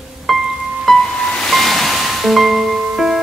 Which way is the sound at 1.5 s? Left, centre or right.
Centre.